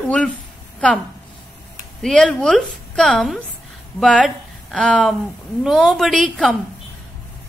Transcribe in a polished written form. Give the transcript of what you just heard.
Wolf come. Real wolf comes, but nobody come.